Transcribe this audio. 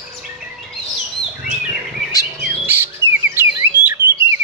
(no speech)